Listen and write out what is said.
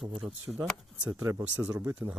Поворот сюди. Це треба все зробити на.